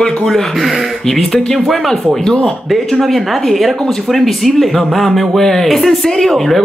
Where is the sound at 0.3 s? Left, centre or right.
Centre.